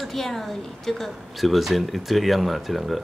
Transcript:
4天而已，这个。是不是这个一样的？这两个。